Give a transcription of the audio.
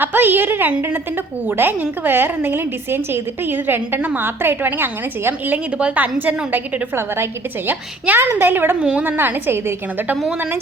അപ്പോൾ ഈ ഒരു രണ്ടെണ്ണത്തിന്റെ കൂടെ നിങ്ങൾക്ക് വേറെ എന്തെങ്കിലും ഡിസൈൻ ചെയ്തിട്ട് ഈ രണ്ടെണ്ണം മാത്രമായിട്ട് വേണമെങ്കിൽ അങ്ങനെ ചെയ്യാം. ഇല്ലെങ്കിൽ ഇതുപോലത്തെ അഞ്ചെണ്ണം ഉണ്ടാക്കിയിട്ട് ഒരു ഫ്ലവർ ആക്കിയിട്ട് ചെയ്യാം. ഞാൻ എന്തായാലും ഇവിടെ മൂന്നെണ്ണമാണ് ചെയ്തിരിക്കുന്നത് കേട്ടോ. മൂന്നെണ്ണം.